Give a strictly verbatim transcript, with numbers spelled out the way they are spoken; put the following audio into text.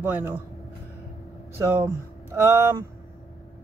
Bueno. So, um.